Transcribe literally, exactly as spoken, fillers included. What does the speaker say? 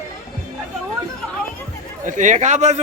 એક આ બાજુ.